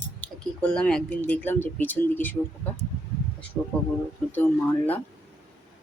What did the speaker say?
তা কী করলাম, একদিন দেখলাম যে পেছন দিকে শুঁয়োপোকা, তা শুঁয়োপোকাগুলো তো মারলাম।